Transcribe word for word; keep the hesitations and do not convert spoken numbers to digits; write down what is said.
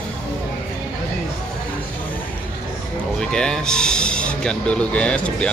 Oke guys, sekian dulu guys. Untuk di